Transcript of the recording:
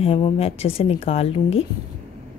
है वो मैं अच्छे से निकाल लूँगी।